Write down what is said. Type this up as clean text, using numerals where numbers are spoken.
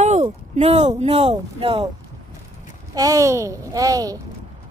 No, no, no. Đây, đây.